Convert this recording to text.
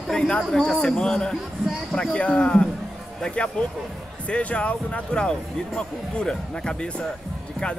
Treinar durante a semana para que daqui a pouco seja algo natural, vire uma cultura na cabeça de cada.